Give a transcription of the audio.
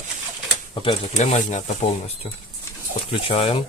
Опять же, клемма снята полностью. Подключаем.